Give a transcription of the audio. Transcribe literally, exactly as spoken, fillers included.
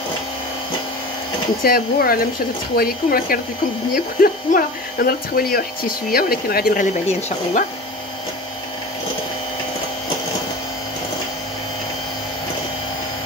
انتبهوا راه الا مشات تخوى لكم راه كيرد لكم الدنيا كلها حمراء. أنا راه تخوى ليا واحد شي شوية ولكن غادي نغلب عليه ان شاء الله.